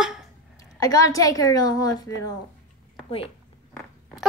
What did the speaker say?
I gotta take her to the hospital. Wait.